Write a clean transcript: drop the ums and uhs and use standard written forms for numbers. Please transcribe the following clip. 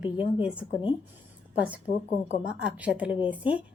బియ్యం వేసుకుని పసుపు కుంకుమ అక్షతలు వేసి.